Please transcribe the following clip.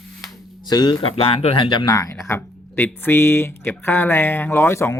ซื้อกับร้านตัวแทนจำหน่ายนะครับ ติดฟรีเก็บค่าแรง100 200